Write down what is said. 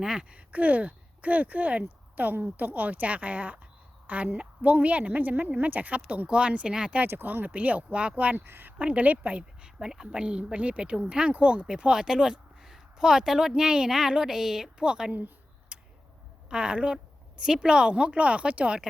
นะ คือตรงออกจาก อันวงเวียนน่ะมันจะขับตรงก่อนซี้นะ แต่ว่าเจ้าของน่ะไปเลี้ยวขวาก่อน มันก็เลยไป บัดนี้ไปตรงทางโค้ง ไปพ้อแต่รถใหญ่นะ รถไอ้พวกอัน รถ 10 ล้อ 6 ล้อเขาจอดกั